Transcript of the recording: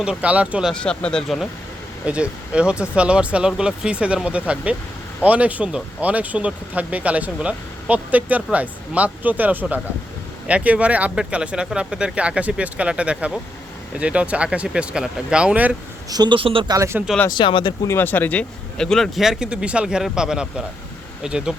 সুন্দর কালার চলে আসছে আপনাদের জন্য। এই যে এ হচ্ছে সালোয়ার, সালোয়ারগুলো ফ্রি সাইজের মধ্যে থাকবে। অনেক সুন্দর, অনেক সুন্দর থাকবে এই কালেকশনগুলো। প্রত্যেকটার প্রাইস মাত্র 1300 টাকা, একেবারে আপডেট কালেকশন। এখন আপনাদেরকে আকাশি পেস্ট কালারটা দেখাবো। এই যে এটা হচ্ছে আকাশি পেস্ট কালারটা। গাউনের সুন্দর সুন্দর কালেকশন চলে আসছে আমাদের পূর্ণিমা শাড়ি। যে এগুলোর ঘের কিন্তু বিশাল ঘেরের পাবেন আপনারা। এই যে।